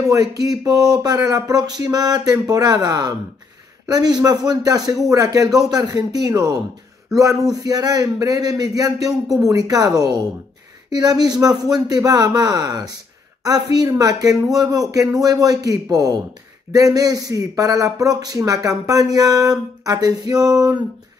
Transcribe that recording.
Equipo para la próxima temporada. La misma fuente asegura que el GOAT argentino lo anunciará en breve mediante un comunicado. Y la misma fuente va a más. Afirma que el nuevo equipo de Messi para la próxima campaña, atención,